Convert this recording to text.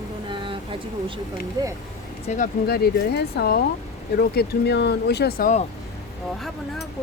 정도나 가지고 오실 건데 제가 분갈이를 해서 이렇게 두면 오셔서 화분하고.